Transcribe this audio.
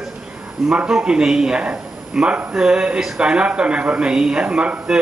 मर्दों की नहीं है, मर्द इस कायनात का महवर नहीं है, मर्द।